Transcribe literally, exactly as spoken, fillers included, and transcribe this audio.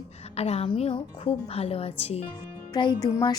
আর আমিও খুব ভালো আছি। প্রায় দু মাস।